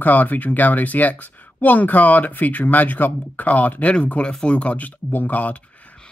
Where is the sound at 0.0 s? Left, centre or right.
Left.